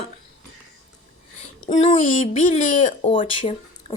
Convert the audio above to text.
Ну і білі очі.